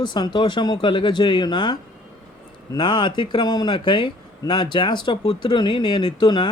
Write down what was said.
సంతోషము కలుగజేయునా? నా అతిక్రమమునకై నా జ్యేష్ఠ పుత్రుని నేనిత్తునా?